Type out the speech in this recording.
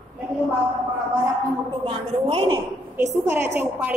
એટલે પેલું બરફનો મોટો ગાંગરો હોય ને, એ શું કરે છે? ઉપાડી.